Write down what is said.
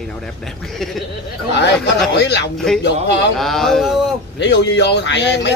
Nào đẹp đẹp. Phải có nổi lòng dục dục không? Không. Ví dụ như vô thầy mấy.